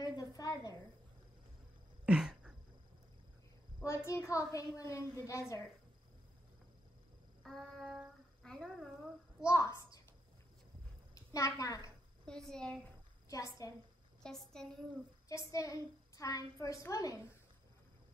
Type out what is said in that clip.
The feather. What do you call a penguin in the desert? I don't know. Lost. Knock, knock. Who's there? Justin. Justin who? Just in time for swimming.